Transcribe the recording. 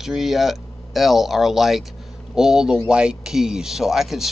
3L are like all the white keys. So I could